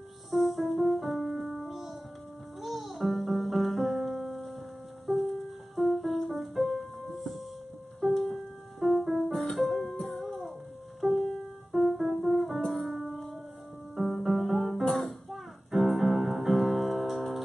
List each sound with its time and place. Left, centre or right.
0.3 s music: centre
9.3 s music: centre
9.6 s music: centre